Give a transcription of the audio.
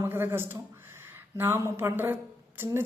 நமக்கு தான் கஷ்டம். நாம் பண்ணுற சின்ன.